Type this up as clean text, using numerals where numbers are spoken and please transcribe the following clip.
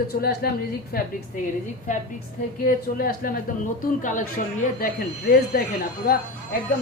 চলে আসলাম রিজিক ফ্যাব্রিক্স থেকে। রিজিক ফ্যাব্রিক্স থেকে চলে আসলাম একদম নতুন কালেকশন নিয়ে। দেখেন ড্রেস দেখেন আপুরা, একদম।